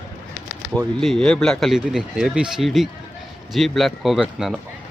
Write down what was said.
ಓ, ಇಲ್ಲಿ ಎ ಬ್ಲಾಕಲ್ಲಿ ಇದ್ದೀನಿ. ABCD G block ಹೋಗ್ಬೇಕು ನಾನು.